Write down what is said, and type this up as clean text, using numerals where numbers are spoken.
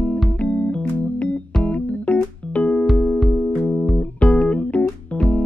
(no speech)